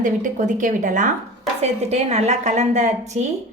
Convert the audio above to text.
விட்டு கொதிக்க விடலாம். சேர்த்துட்டு நல்லா கலந்தாச்சு.